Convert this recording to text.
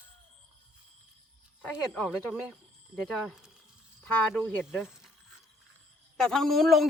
ถ้าเห็ดออกเลยจะไม่เดี๋ยวจะ พาดูเห็ดเด้อ แต่ทางนู้นลง